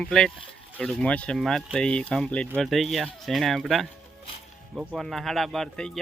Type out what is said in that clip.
Complete થોડુંક મોસમમાં તો એ કમ્પ્લીટ વઢાઈ ગયા શેણા આપણા. બપોરના 12:30 થઈ ગયા.